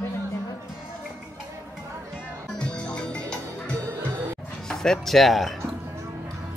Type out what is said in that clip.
Set trà.